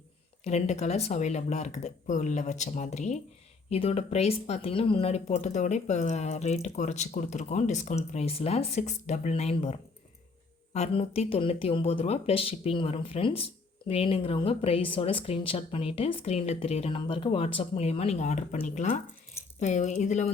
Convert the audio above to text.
ரெண்டு கலர்ஸ் அவைலபிளாக இருக்குது பேர்லில் வச்ச மாதிரி. இதோட ப்ரைஸ் பார்த்திங்கன்னா முன்னாடி போட்டதை விட இப்போ ரேட்டு குறைச்சி கொடுத்துருக்கோம். டிஸ்கவுண்ட் ப்ரைஸில் 699 வரும். 699 ரூபா ப்ளஸ் ஷிப்பிங் வரும் ஃப்ரெண்ட்ஸ். வேணுங்கிறவங்க ப்ரைஸோட ஸ்க்ரீன்ஷாட் பண்ணிவிட்டு ஸ்க்ரீனில் தெரியிற நம்பருக்கு வாட்ஸ்அப் மூலியமாக நீங்கள் ஆர்டர் பண்ணிக்கலாம். இப்போ இதில்.